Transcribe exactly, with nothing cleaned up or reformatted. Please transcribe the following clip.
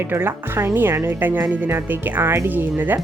ആയിട്ടുള്ള ഹണിയാണ് കേട്ടോ ഞാൻ ഇതിനകത്തേക്ക് ആഡ് ചെയ്യുന്നത്.